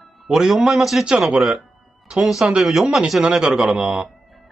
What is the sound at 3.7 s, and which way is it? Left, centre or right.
Speech, centre.